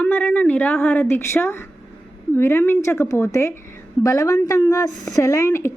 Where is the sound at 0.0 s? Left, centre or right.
Centre.